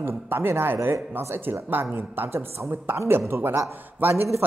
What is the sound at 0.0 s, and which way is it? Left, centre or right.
Speech, right.